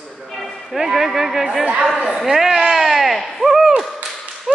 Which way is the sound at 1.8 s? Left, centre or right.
Centre.